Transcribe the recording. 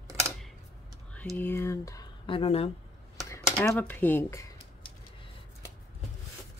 And I don't know. I have a pink.